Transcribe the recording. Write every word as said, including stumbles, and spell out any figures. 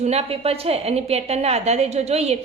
જૂના પેપર છે એની પેટર્નના આધારે જો જોઈએ.